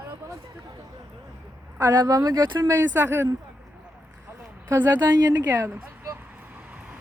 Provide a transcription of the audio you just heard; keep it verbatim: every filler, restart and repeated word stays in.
Arabamı götürmeyin sakın. Pazardan yeni geldim.